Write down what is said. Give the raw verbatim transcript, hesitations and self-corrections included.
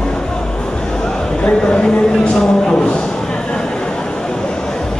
Mikhail Takine Ixon.